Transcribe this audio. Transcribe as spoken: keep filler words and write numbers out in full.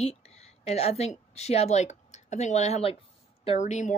And I think she had like, I think Lena had like thirty more.